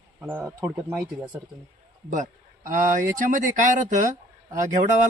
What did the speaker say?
मला थोडक्यात माहिती द्या सर तुम्ही. बर, याच्यामध्ये काय राहतं, घेवडावाला.